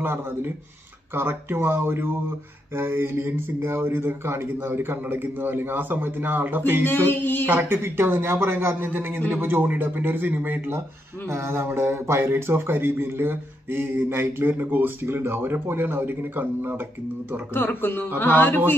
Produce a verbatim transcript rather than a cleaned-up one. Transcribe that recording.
അതില് കറക്റ്റും ആ ഒരു ഏലിയൻസിന്റെ ആ ഒരു ഇതൊക്കെ കാണിക്കുന്ന, അവര് കണ്ണടക്കുന്ന, അല്ലെങ്കിൽ ആ സമയത്തിന് ആളുടെ face correct fit ആവുന്നത്. ഞാൻ പറയാൻ കാരണം വെച്ചിട്ടുണ്ടെങ്കിൽ ഇതിലിപ്പോ ജോണി ഡെപ്പിന്റെ ഒരു സിനിമയായിട്ടുള്ള ആ, നമ്മുടെ പൈറേറ്റ്സ് ഓഫ് കരീബിയനില് ഈ നൈറ്റിൽ വരുന്ന ഗോസ്റ്റുകൾ ഉണ്ട്, അവരെ പോലെയാണ് അവരിങ്ങനെ കണ്ണടക്കുന്നു, തുറക്കുന്നു. തുറക്കുന്നു. അപ്പൊ ആ.